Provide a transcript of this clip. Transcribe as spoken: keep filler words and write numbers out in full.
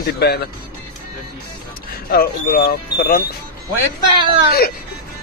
Bene. Bellissima. Allora, parlando. Uè, bella!